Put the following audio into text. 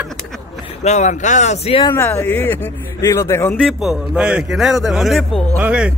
La bancada Siena y los de Hondipo, los esquineros de Hondipo. Ok.